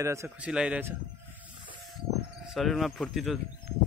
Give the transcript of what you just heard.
खुसी लागिरहेछ, शरीरमा फुर्तिलो।